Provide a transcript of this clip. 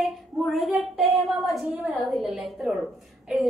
മുഴുകട്ടെ മമ ജീവൻ. അതില്ലല്ലേ, ഇത്രേ ഉള്ളൂ. എഴുതി.